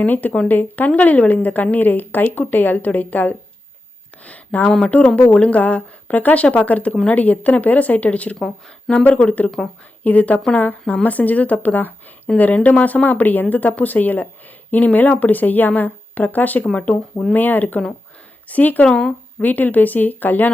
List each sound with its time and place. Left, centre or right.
0.0 s a woman's voice: left
8.9 s speech: centre
9.2 s a woman's voice: left
16.7 s speech: left
17.3 s a woman's voice: left
18.9 s speech: centre
19.4 s a woman's voice: left